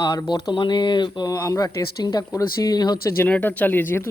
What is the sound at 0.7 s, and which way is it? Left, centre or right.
Speech, left.